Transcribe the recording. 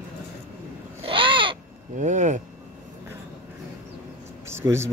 Psikolojisi.